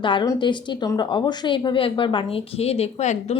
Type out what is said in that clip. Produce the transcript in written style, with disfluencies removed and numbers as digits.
দারুণ টেস্টি। তোমরা অবশ্যই এইভাবে একবার বানিয়ে খেয়ে দেখো, একদম।